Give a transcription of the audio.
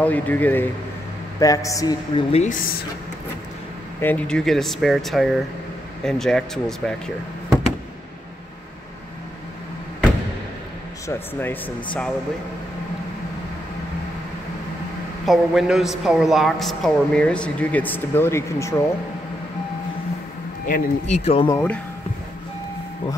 You do get a back seat release, and you do get a spare tire and jack tools back here. Shuts nice and solidly. Power windows, power locks, power mirrors. You do get stability control and an eco mode. We'll